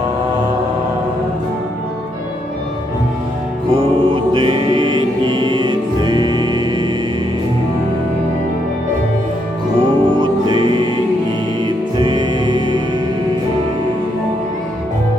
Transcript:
Куди іти? Куди іти?